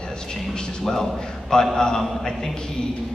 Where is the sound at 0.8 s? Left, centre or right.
Centre.